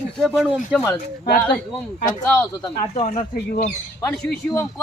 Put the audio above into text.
છે પણ ઓમ ચમ ઓમ ધમકાવો છો તમે? આ તો અનર્થ થઈ ગયું આમ. પણ શું શું આમ?